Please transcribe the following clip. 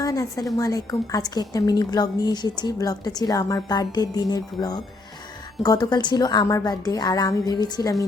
আসসালামু আলাইকুম। আজকে একটা মিনি ব্লগ নিয়ে এসেছি। ব্লগটা ছিল আমার বার্থডে দিনের ব্লগ। গতকাল ছিল আমার বার্থডে, আর আমি ভেবেছিলাম।